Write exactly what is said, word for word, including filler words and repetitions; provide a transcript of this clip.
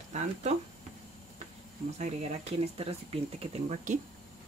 Tanto. Vamos a agregar aquí en este recipiente que tengo aquí.